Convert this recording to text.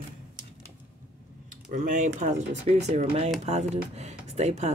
Remain positive. Spirit said remain positive. Stay positive.